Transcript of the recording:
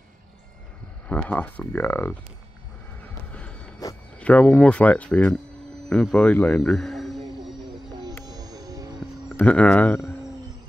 Awesome, guys. Let's try one more flat spin. And Lander. All right.